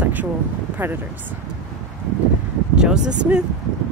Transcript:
Sexual predators. Joseph Smith.